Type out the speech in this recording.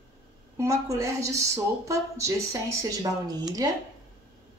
Uma colher de sopa de essência de baunilha.